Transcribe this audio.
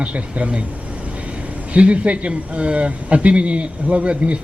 Нашей страны. В связи с этим от имени главы администрации.